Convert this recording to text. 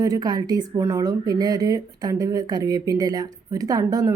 ഒരു 1/4 ടീസ്പൂണോളം, പിന്നെ ഒരു തണ്ട് കറിവേപ്പിന്റെ ഇല, ഒരു തണ്ടൊന്നും.